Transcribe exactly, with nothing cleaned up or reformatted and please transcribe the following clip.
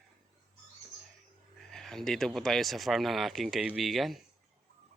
Andito po tayo sa farm ng aking kaibigan.